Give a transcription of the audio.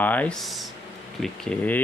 Cliquei.